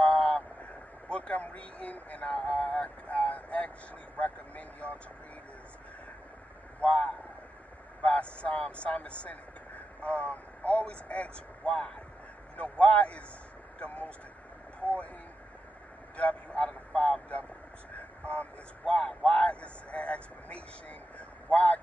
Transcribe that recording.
Book I'm reading, and I actually recommend y'all to read, is Why by Simon Sinek. Always ask why. You know, why is the most important W out of the 5 W's. Is why. Why is an explanation. Why